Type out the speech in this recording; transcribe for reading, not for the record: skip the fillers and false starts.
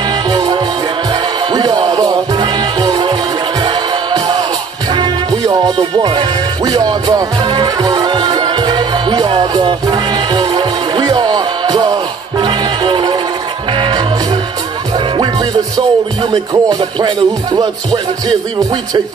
We are the. We are the one. We are the. We are the. We are the. We be the soul, the human core of the planet whose blood, sweat, and tears even we take.